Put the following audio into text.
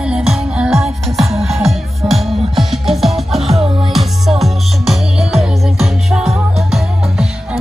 Living a life that's so hateful. 'Cause there's a hole where your soul should be, you're losing control of it.